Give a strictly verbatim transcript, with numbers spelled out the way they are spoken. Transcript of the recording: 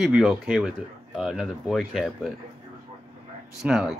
He'd be okay with uh, another boy cat, but it's not like.